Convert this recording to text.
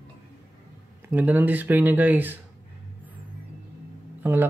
Ganda ng display niya guys. Ang laki.